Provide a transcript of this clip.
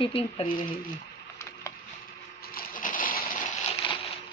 Shipping free रहेगी।